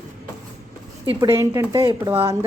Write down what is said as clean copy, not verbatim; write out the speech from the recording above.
ఇప్పుడు ఏంటంటే ఇప్పుడు అందరు.